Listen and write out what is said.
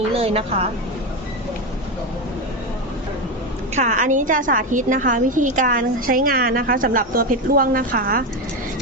นี้เลยนะคะ ค่ะ อันนี้จะสาธิตนะคะ วิธีการใช้งานนะคะสำหรับตัวเพชรร่วงนะคะ